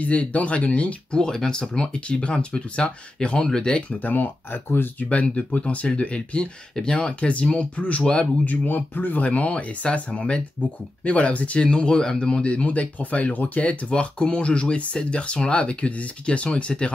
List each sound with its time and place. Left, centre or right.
0.0 s speech: left
1.1 s speech: centre
4.0 s speech: left
5.1 s speech: left
8.5 s speech: left
11.6 s speech: left